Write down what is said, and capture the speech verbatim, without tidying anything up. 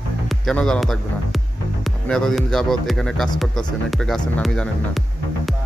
কেন জানা থাকবে না? আপনি এতদিন যাবৎ এখানে কাজ করতেছেন, একটা গাছের নামই জানেন না।